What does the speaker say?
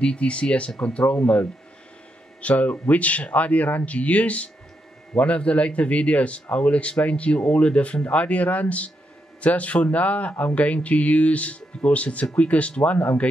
DTC as a control mode. So which IDRun to use? One of the later videos, I will explain to you all the different IDRuns. Just for now, I'm going to use, because it's the quickest one, I'm going